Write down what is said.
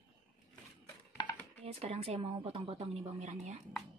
Oke, sekarang saya mau potong-potong ini bawang merahnya ya.